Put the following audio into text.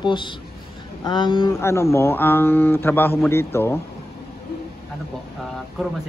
Tapos, ang ano mo, ang trabaho mo dito? Ano po, kuruma.